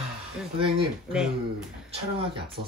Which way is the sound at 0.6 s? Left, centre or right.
Centre.